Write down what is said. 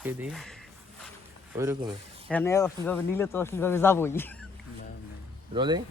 কে দিই ওইরকমই। হ্যাঁ, অশ্লীলভাবে নিলে তো অশ্লীলভাবে যাবোই। রোলিং।